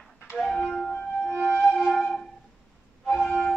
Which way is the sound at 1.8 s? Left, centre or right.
Centre.